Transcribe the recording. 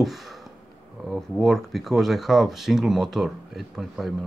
Of work because I have single motor 8.5 mm.